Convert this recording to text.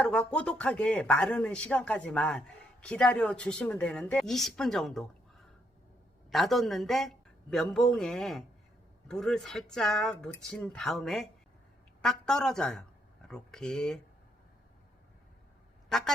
가루가 꼬독하게 마르는 시간까지만 기다려 주시면 되는데 20분 정도 놔뒀는데 면봉에 물을 살짝 묻힌 다음에 딱 떨어져요. 이렇게.